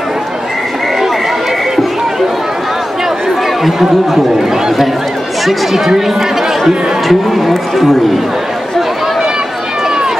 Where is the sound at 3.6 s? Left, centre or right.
Centre.